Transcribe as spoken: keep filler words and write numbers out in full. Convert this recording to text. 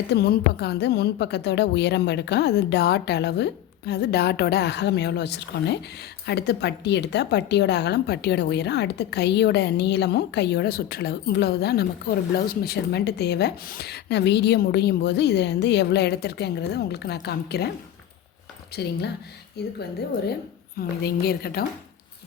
அடுத்து முன் பக்கம் வந்து முன் பக்கத்தோட உயரம் எடுக்கும், அது டாட் அளவு, அது டாட்டோட அகலம் எவ்வளோ வச்சுருக்கோன்னு. அடுத்து பட்டி எடுத்தால் பட்டியோட அகலம், பட்டியோட உயரம், அடுத்து கையோட நீளமும் கையோட சுற்றளவு. இவ்வளவு தான் நமக்கு ஒரு ப்ளவுஸ் மெஷர்மெண்ட்டு தேவை. நான் வீடியோ முடியும் போது இதை வந்து எவ்வளோ எடுத்திருக்கேங்கிறத உங்களுக்கு நான் காமிக்கிறேன், சரிங்களா? இதுக்கு வந்து ஒரு இது இங்கே இருக்கட்டும்.